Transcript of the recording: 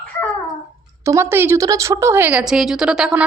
তোমার তো এই জুতোটা ছোট হয়ে গেছে, এই জুতোটা তো এখন।